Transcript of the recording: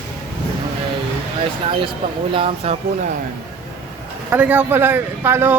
Okay, ayos na ayos pang ulam sa hapunan. Ano nga pala, follow.